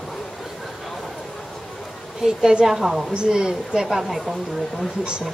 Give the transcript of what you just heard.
嘿，大家好，我是在吧台工读的工读生。